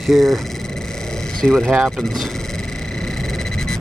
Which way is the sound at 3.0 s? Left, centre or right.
Centre.